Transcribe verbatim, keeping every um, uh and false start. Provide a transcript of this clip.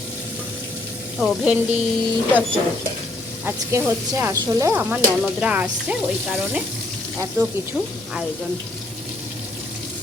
ও ভেন্ডি চচ্চড়ি। আজকে হচ্ছে আসলে আমার ননদরা আসছে, ওই কারণে এত কিছু আয়োজন।